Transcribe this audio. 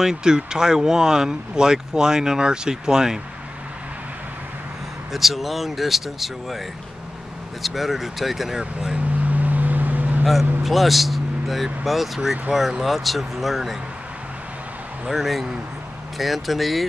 Going to Taiwan like flying an RC plane? It's a long distance away. It's better to take an airplane. Plus, they both require lots of learning. Learning Cantonese.